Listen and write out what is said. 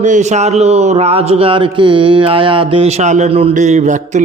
కొన్నిసార్లు రాజుగారికి ఆయా దేశాల నుండి వ్యక్తులు.